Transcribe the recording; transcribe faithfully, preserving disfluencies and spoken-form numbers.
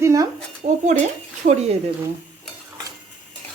দিলাম, ওপরে ছড়িয়ে দেব।